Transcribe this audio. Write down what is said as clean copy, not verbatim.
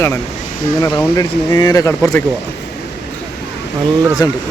കാണാൻ. ഇങ്ങനെ റൗണ്ട് അടിച്ച് നേരെ കടപ്പുറത്തേക്ക് പോവാം. നല്ല രസമുണ്ട്.